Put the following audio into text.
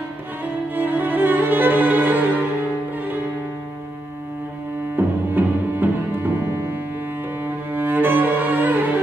(no speech)